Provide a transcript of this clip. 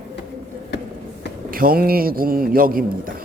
경희궁역입니다.